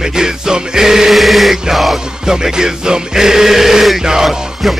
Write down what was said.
And get some eggnog. Come and get some eggnog. Come.